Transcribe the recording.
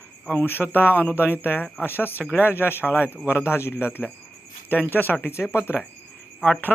अंशतः अनुदानित आहे, अशा सगळ्या ज्या शाळा आहेत वर्धा जिल्ह्यातल्या, त्यांच्यासाठीचे पत्र आहे. 18.